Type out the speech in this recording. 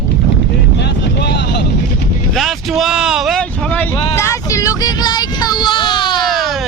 Just wow! এই সবাই Just looking like a wow.